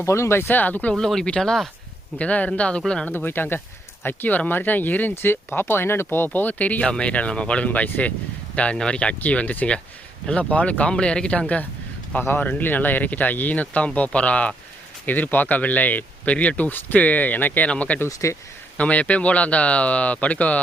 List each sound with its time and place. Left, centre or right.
0.0 s speech: left
0.4 s speech: left
0.9 s speech: centre
2.1 s speech: left
3.1 s speech: left
5.1 s speech: left
6.8 s speech: centre
8.7 s speech: centre
12.4 s speech: left
15.0 s speech: left
18.1 s speech: left
18.8 s speech: left